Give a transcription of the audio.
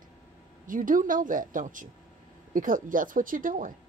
You do know that, don't you? Because that's what you're doing.